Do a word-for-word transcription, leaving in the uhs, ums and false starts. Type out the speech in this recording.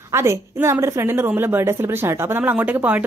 അതെ, ഇന്ന് നമ്മുടെ ഒരു ഫ്രണ്ടിന്റെ റൂമിലെ ബർത്ത്ഡേ സെലിബ്രേഷൻ ആട്ടോ. അപ്പൊ നമ്മൾ അങ്ങോട്ടേക്ക് പോയിട്ട്.